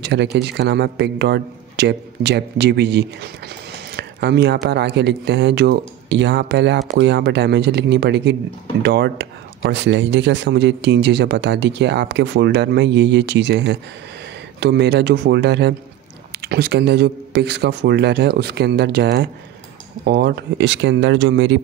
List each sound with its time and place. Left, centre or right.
0.0 s speech: right